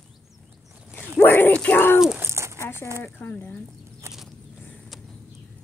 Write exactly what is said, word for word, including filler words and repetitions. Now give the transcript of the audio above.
Where did it go? Asher, calm down.